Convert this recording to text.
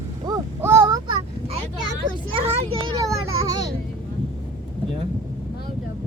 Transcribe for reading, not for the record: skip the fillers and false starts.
ઓ ઓ પપ્પા, આ આખું શહેર જોઈ લેવાના હે. ક્યાં? માઉન્ટ આબુ.